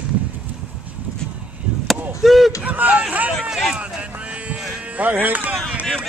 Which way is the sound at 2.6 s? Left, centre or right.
Right.